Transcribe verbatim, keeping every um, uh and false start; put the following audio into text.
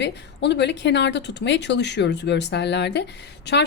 Onu böyle kenarda tutmaya çalışıyoruz görsellerde. Çarşaf.